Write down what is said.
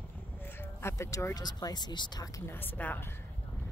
Up at George's place, he's talking to us about.